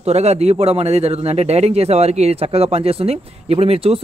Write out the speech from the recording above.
త్వరగా దిగిపోవడం అనేది జరుగుతుంది. అంటే డైటింగ్ చేసే వారికి ఇది చక్కగా పనిచేస్తుంది. ఇప్పుడు మీరు చూస్తున్న